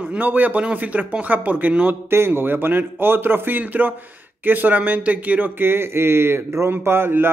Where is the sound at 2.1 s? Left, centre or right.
Right.